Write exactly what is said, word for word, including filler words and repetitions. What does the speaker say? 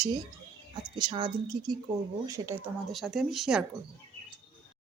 আজকে সারাদিন কি কি করব সেটাই তোমাদের সাথে আমি শেয়ার করব।